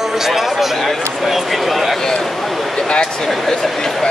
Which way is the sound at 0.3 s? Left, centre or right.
Centre.